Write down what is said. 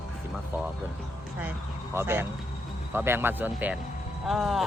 สิมาขอเพิ่น ใช่ ขอแบ่งบ้านสวนแตน เออ